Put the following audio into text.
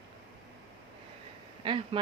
อ่ะมา